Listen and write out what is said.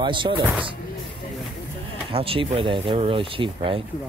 I saw those. How cheap were they? They were really cheap, right?